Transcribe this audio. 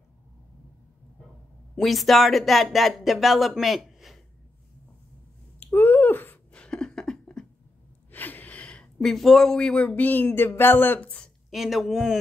We started that development. Woo. Before we were being developed in the womb.